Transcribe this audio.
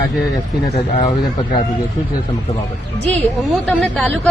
આજે એસપીને આવેદનપત્ર આપ્યું છે, શું છે સમગ્ર બાબત? જી, હું તમને તાલુકા